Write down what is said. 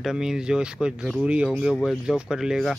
Vitamin जो इसको ज़रूरी होंगे वो एब्जॉर्ब कर लेगा।